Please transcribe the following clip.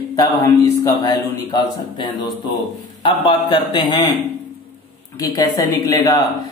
तब हम इसका वैल्यू निकाल सकते हैं दोस्तों। अब बात करते हैं कि कैसे निकलेगा।